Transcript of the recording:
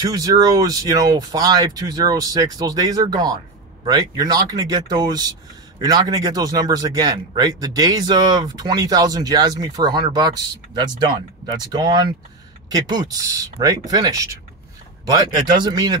2 zeros, you know, 5, 206, those days are gone, right? You're not going to get those. You're not going to get those numbers again, right? The days of 20,000 Jasmy for $100, that's done. That's gone. Kaputs, right? Finished. But it doesn't mean